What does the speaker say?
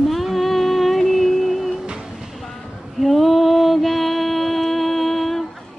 Yoga.